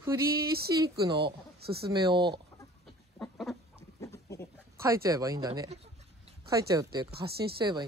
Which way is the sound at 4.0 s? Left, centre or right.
Centre.